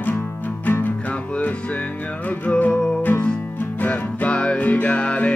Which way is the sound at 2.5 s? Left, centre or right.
Left.